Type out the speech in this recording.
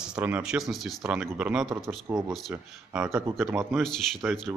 Со стороны общественности, со стороны губернатора Тверской области. Как вы к этому относитесь? Считаете ли вы